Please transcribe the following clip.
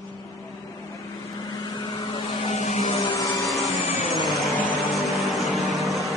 (no speech)